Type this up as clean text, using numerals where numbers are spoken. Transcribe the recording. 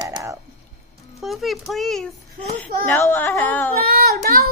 That out. Floofy, please. Noah, help. No.